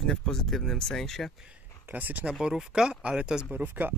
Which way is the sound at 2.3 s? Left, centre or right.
Centre.